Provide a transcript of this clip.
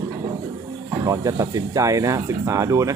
ก่อนจะตัดสินใจนะฮะศึกษาดูนะ